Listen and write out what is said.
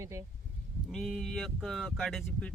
ते? मी एक काड्याची पीठ.